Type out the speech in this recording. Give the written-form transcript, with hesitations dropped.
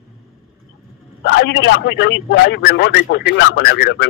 ꯑꯩꯗꯤ ꯂꯥꯛꯄꯩꯗ ꯑꯩ ꯕꯦꯡꯒꯂꯣꯔꯗꯩ ꯄꯣꯁꯇꯤꯡ ꯂꯥꯛꯄꯅꯦ ꯍꯥꯏꯕꯁꯤꯗ꯫